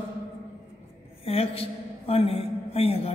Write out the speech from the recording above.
X અને અહીંયા.